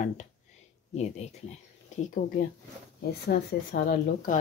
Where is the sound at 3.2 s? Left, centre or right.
Left.